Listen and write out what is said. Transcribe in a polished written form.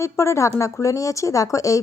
Minute পরে ঢাকনা খুলে নিয়েছি। দেখো এই।